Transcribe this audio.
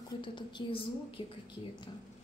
Какие-то такие звуки какие-то.